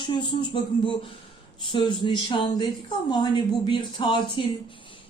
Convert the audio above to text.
Başlıyorsunuz. Bakın bu söz nişan dedik ama hani bu bir tatil.